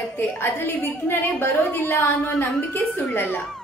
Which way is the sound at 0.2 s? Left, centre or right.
Left.